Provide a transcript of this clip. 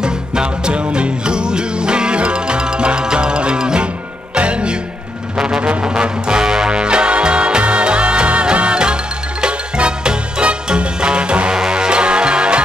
Now tell me, who do we hurt, my darling, me and you?